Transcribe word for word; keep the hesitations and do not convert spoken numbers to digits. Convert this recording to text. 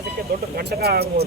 ದೊಡ್ಡ ಕಂಟಕ ಆಗ್ಬೋದು.